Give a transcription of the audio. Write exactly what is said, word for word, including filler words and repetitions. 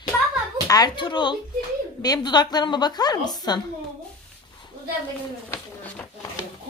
Ertuğrul, benim dudaklarıma bakar mısın? Bu da benim için.